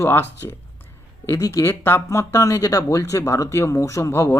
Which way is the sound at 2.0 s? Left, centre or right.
Left.